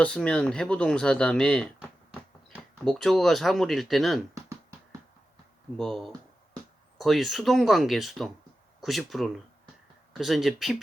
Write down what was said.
쓰면 have 동사 다음에 목적어가 사물일 때는 뭐 거의 수동관계, 수동 90%는. 그래서 이제 PP.